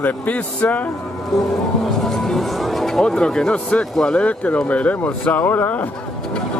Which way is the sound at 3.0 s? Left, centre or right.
Centre.